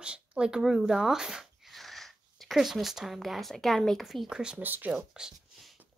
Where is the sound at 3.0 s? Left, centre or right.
Centre.